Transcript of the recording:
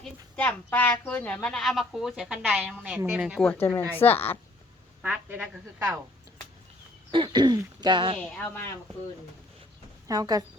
กินจ้ำปลาคืนน่ะ มันเอามาคูใส่คันไดมันแน่ มึงเต็ม แน่กวดจะแม่นสะอาด ปัดไปแล้วก็คือเก่า กะ แห่เอามาเมื่อคืน เฮาก็